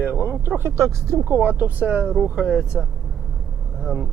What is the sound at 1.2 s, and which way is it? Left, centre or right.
Speech, right.